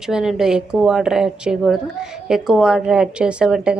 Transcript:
ఎక్కువ water add చేయకూడదు. ఎక్కువ వాటర్ యాడ్ చేసామంటే.